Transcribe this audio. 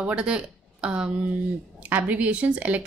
What are the abbreviations?